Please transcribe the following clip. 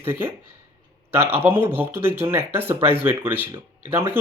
থেকে তার আপামর ভক্তদের জন্য একটা সারপ্রাইজ ওয়েট করেছিল। এটা আমরা কেউ